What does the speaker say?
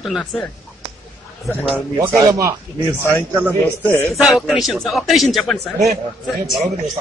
Sir. మీరు సాయంకాలం వస్తే సార్ ఒక్క నిమిషం సార్, ఒక్క నిమిషం చెప్పండి సార్.